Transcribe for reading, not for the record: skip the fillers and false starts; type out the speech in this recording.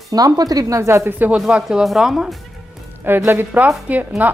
Нам потрібно взяти всього 2 кг для відправки на